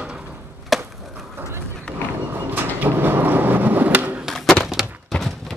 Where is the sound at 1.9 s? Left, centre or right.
Centre.